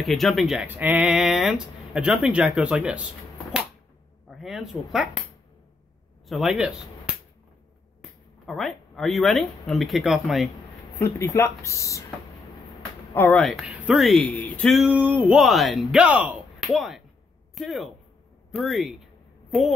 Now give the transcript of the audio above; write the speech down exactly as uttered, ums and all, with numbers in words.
Okay, jumping jacks. And a jumping jack goes like this. Our hands will clap. So like this. All right, are you ready? Let me kick off my flippity flops. All right, three, two, one, go! One, two, three, four.